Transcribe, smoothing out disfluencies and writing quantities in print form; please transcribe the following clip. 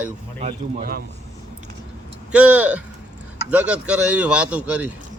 આવ્યું કે જગત કરે એવી વાતો કરી.